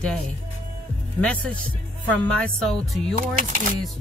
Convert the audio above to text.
Day. Message from my soul to yours is